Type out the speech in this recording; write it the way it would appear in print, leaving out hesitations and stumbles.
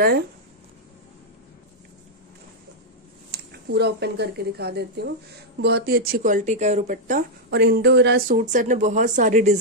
है। पूरा ओपन करके दिखा देती हूँ। बहुत ही अच्छी क्वालिटी का है दुपट्टा। और Indo era suit set में बहुत सारे।